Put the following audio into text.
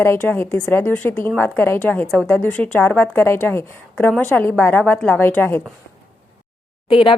करायचे आहे, तिसऱ्या दिवशी 3 वात करायचे आहे, चौथ्या दिवशी 4 वात करायचे आहे, क्रमशाली 12 वात लावायचे आहेत. 13.